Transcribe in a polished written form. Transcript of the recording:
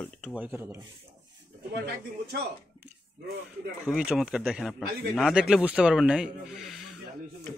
একটু ওয়াই করে ধরো। খুবই চমৎকার, দেখেন আপনার না দেখলে বুঝতে পারবেন না।